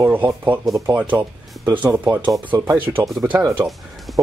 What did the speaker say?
Or a hot pot with a pie top, but it's not a pie top, it's not a pastry top, it's a potato top. But